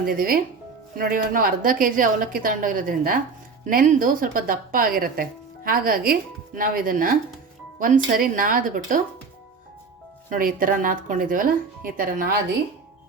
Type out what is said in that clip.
ಬಂದಿದ್ದೀವಿ ನೋಡಿ. ಇವಾಗ ನಾವು ಅರ್ಧ ಕೆಜಿ ಅವಲಕ್ಕಿ ತಗೊಂಡೋಗಿರೋದ್ರಿಂದ ನೆಂದು ಸ್ವಲ್ಪ ದಪ್ಪ ಆಗಿರುತ್ತೆ. ಹಾಗಾಗಿ ನಾವು ಇದನ್ನು ಒಂದು ಸರಿ ನಾದ್ಬಿಟ್ಟು ನೋಡಿ, ಈ ಥರ ನಾದ್ಕೊಂಡಿದ್ದೀವಲ್ಲ, ಈ ಥರ ನಾದಿ.